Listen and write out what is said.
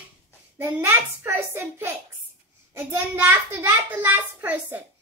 The next person picks. And then after that, the last person.